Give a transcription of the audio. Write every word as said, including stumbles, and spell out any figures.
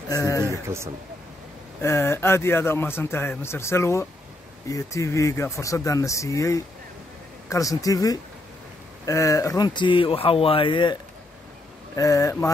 T V-ga Kalsan. Aad iyo aad aa umahadsan tahay Mister Salwo iyo T V-ga fursaddan na siiyey Kalsan T V. Runtii waxaa waaye.